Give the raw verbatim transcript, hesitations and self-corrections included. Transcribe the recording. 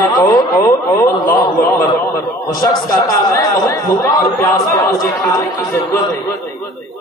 कौन? अल्लाहु अकबर। वो शख्स कहता है मैं बहुत भूखा और प्यासा हूँ, मुझे खाने की जरूरत है।